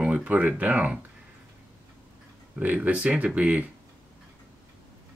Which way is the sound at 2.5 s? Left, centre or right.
Right.